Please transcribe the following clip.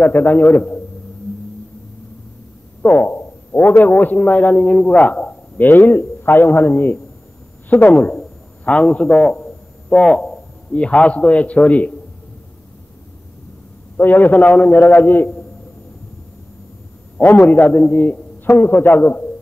대단히 어렵다. 또 550만이라는 인구가 매일 사용하는 이 수도물, 상수도, 또 이 하수도의 처리, 또 여기서 나오는 여러 가지 오물이라든지 청소 작업.